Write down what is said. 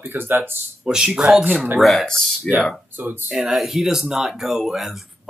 Because that's Well, she called him Rex. Yeah. So it's And he does not go as.